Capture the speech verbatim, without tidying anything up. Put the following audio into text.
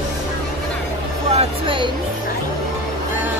For our train.